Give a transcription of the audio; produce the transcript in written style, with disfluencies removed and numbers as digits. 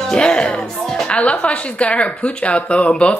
Yes. I love how she's got her pooch out though on both.